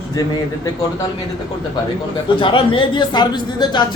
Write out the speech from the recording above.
যে মেয়েদের করবে তাহলে মেয়েদের করতে পারে, কোনো ব্যাপার না। তো যারা মেয়ে দিয়ে সার্ভিস দিতে চাচ্ছে।